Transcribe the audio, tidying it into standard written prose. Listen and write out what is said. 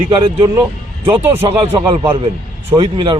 অধিকারের জন্য যত সকাল সকাল পারবেন শহীদ মিনার।